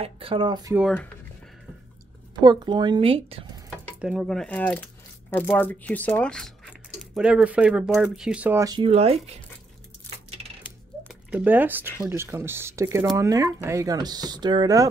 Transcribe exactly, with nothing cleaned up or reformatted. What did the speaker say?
Cut off your pork loin meat. Then we're gonna add our barbecue sauce. Whatever flavor barbecue sauce you like the best. We're just gonna stick it on there. Now you're gonna stir it up.